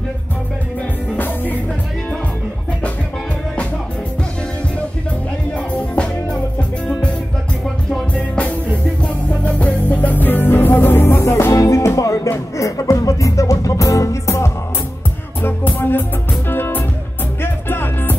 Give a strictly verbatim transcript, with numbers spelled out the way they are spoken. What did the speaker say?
Yes, my baby. Okay, the lighter. Take the camera, right. While I'm chatting to them, it's like you control them. Give thanks and the praise to the King. Alright, Father, rise in the morning. I brush my teeth, I wash my face, I kiss my black woman, yes, give thanks.